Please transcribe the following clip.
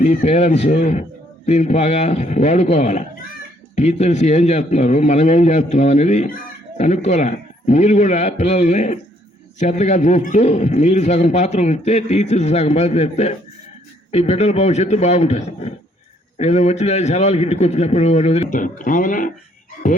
మీ parents దీన్ని బాగా వాడుకోవాలి. టీచర్స్ ఏం చేస్తున్నారు, మనం ఏం చేస్తున్నాం అనేది కనుక్కోవాలి. మీరు కూడా పిల్లల్ని శ్రద్ధగా చూస్తూ మీరు సగం పాత్ర వస్తే, టీచర్స్ సగం పాత్ర చేస్తే మీ బిడ్డల భవిష్యత్తు బాగుంటుంది. ఏదో వచ్చిన సెలవులకి ఇంటికి వచ్చినప్పుడు వాడు వదులుతారు. కావున.